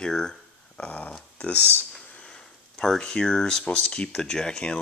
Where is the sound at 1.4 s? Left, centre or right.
Left.